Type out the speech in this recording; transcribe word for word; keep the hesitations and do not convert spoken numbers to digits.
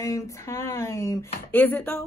Time. Is it though?